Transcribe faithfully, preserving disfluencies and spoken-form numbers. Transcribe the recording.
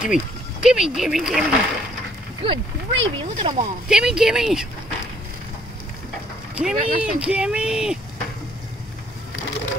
Gimme, gimme, gimme, gimme. Good gravy, look at them all. Gimme, gimme. Gimme, gimme.